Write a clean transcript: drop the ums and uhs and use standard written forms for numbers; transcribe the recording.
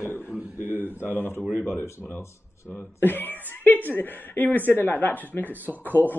I don't have to worry about it with someone else. So Even sitting like that just makes it so cold.